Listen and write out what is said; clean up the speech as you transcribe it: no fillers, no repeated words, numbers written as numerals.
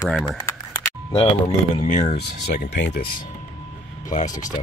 Primer. Now I'm removing the mirrors so I can paint this plastic stuff.